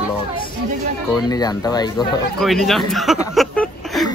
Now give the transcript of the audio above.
कौन नहीं जानता भाई को? कोई नहीं जानता।